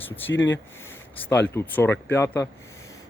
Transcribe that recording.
Суцільні. Сталь тут 45.